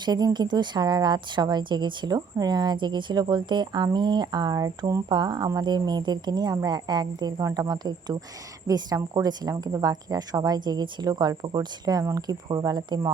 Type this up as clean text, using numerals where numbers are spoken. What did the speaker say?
সেদিন কিন্তু সারা রাত সবাই জেগেছিল। জেগেছিল বলতে আমি আর টুম্পা আমাদের মেয়েদেরকে নিয়ে আমরা 1-1.5 ঘন্টা মতো একটু বিশ্রাম করেছিলাম, কিন্তু বাকিরা সবাই জেগেছিল, গল্প করছিল, এমনকি ভোরবেলাতে।